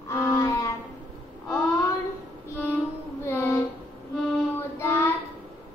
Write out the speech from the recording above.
I am, or you will know that.